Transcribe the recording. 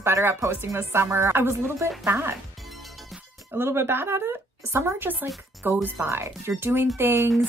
Better at posting this summer. I was a little bit bad. A little bit bad at it. Summer just like goes by. You're doing things.